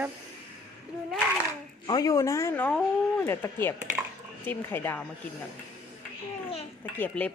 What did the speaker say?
อยู่นั่นไง อ๋ออยู่นั่นอ๋อเดี๋ยวตะเกียบจิ้มไข่ดาวมากินกัน นั่นไง ตะเกียบเล็บ